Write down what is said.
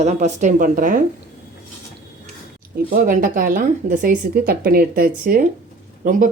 அதான் first time பண்ணுறேன். இப்போது வெண்டைக்காயெல்லாம் இந்த சைஸுக்கு கட் பண்ணி எடுத்தாச்சு. ரொம்ப.